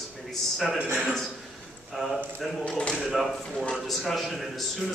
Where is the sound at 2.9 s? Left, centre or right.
Centre.